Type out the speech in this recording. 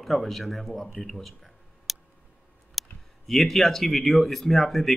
का वर्जन है वो अपडेट हो चुका है। ये थी आज की वीडियो। इसमें आपने देखा।